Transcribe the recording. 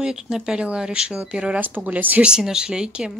Я тут напялила, решила первый раз погулять с Йоси на шлейке.